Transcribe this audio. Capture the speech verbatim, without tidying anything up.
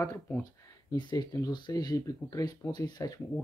Quatro pontos. Em sexto temos o Sergipe com três pontos. Em sétimo, o